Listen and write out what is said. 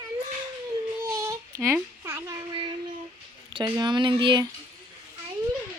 ഏ, ഷാജിമാമൻ എന്തിയേ?